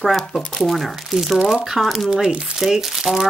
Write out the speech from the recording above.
Scrapbook Corner. These are all cotton lace. They are